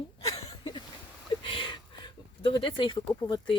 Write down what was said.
Доведеться їх викопувати.